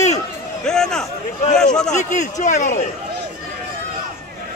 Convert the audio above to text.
Bena! Ești odată! Vicky, ce ai valor?